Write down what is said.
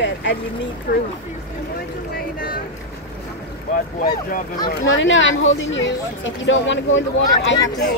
And you need proof. Bad boy, No, I'm holding you. If you don't want to go in the water, I have to hold.